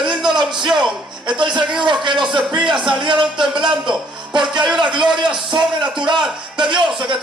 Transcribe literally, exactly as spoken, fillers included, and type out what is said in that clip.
Teniendo la unción, estoy seguro que los espías salieron temblando, porque hay una gloria sobrenatural de Dios en este.